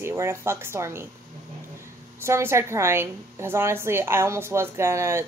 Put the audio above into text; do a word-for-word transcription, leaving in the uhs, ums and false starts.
We're gonna fuck Stormi. Stormi started crying because honestly, I almost was gonna.